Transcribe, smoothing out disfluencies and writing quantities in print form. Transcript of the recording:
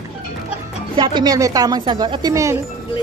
Si Ate Mel may tamang sagot. Ate Mel.